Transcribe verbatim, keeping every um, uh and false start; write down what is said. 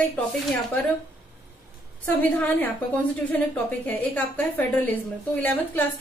एक टॉपिक यहाँ पर संविधान है आपका, कॉन्स्टिट्यूशन एक टॉपिक है, एक आपका है फेडरलिज्म। तो इलेवेंथ क्लास।